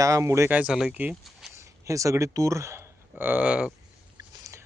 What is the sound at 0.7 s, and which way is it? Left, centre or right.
Speech, centre.